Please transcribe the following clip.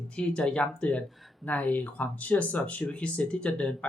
ที่จะย้ำเตือนในความเชื่อสำหรับชีวิตคริสเตียนที่จะเดินไป